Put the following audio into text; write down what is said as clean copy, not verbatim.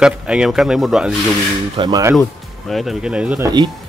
Anh em cắt lấy một đoạn thì dùng thoải mái luôn. Đấy, tại vì cái này rất là ít.